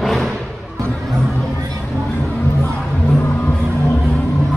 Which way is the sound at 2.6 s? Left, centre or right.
Left.